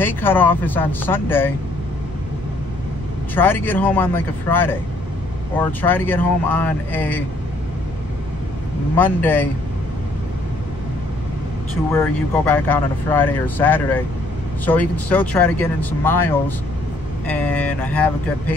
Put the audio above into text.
Pay cutoff is on Sunday, try to get home on like a Friday, or try to get home on a Monday to where you go back out on a Friday or Saturday, so you can still try to get in some miles and have a good pay.